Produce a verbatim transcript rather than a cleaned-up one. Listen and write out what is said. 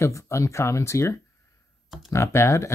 Of uncommons here. Not bad.